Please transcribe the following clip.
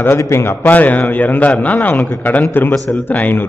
அதாவது இப்போ எங்கள் அப்பா இறந்தாருன்னா நான் உனக்கு கடன் திரும்ப செலுத்துறேன் 500.